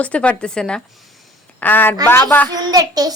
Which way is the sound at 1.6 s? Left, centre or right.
Left.